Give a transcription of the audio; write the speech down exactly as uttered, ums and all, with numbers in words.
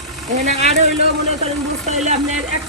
এখানে আর হইলো মনে করেন বস্তা হইলো আপনার এক।